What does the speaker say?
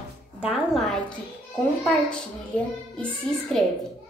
Dá like, compartilha e se inscreve.